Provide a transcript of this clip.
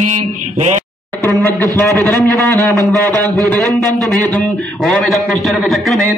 ఓం కృణ్వగ్స్వాపితరం యవానామన్వాదాన్ సీతయం తంతుమేతుం ఓమిదం విష్ణుర్విచక్రమే.